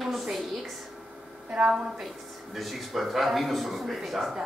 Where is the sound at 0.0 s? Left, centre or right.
Centre.